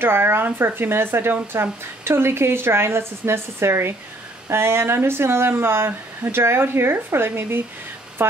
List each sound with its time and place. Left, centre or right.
0.0 s a woman's voice: right